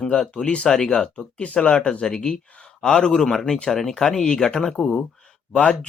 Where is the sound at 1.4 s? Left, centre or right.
Left; by 4.9 s centre.